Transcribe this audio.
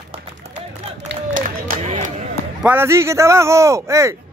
Para sí que está abajo. ¡Ey!